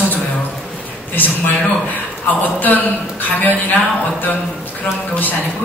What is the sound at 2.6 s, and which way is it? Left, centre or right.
Speech, left.